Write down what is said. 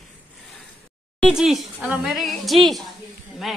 जी। Hello मेरी। जी। मैं।